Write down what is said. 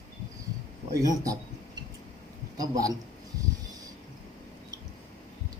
อีกนะ ตับ ตับหวาน